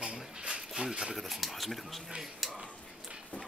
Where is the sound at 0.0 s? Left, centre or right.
Right.